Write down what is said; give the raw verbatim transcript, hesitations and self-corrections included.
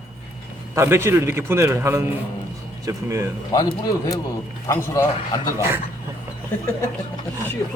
단백질을 이렇게 분해를 하는 제품이에요. 많이 뿌려도 돼요. 그 방수라 안 들어가.